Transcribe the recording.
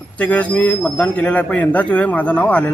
प्रत्येक वेळेस मी मतदान केलेलं आहे, पण यंदाच वेळ माझं नाव आलेलं.